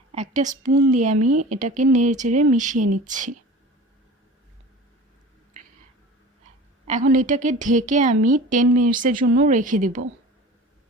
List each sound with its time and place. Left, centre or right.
0.1 s a woman's voice: right
6.8 s speech: right